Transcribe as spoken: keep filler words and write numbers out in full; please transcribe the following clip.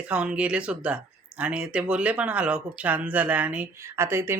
खाऊन गेले सुद्धा आणि ते बोलले पण हलवा खूप छान झाला. आणि आता इथे.